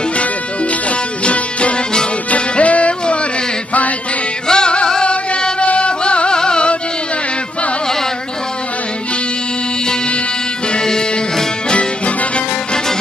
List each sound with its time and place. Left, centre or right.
1.2 s music: left
4.5 s music: left
5.0 s music: left
10.7 s music: left